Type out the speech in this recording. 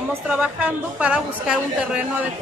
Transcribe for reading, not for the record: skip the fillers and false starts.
Estamos trabajando para buscar un terreno adecuado.